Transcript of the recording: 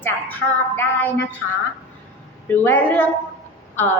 จากภาพได้นะคะ หรือว่าเลือก